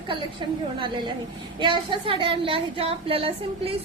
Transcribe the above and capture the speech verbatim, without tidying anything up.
Collection घेऊन आलेले आहे. या अशा साड्या आणल्या आहेत ज्या आपल्याला सिम्पली.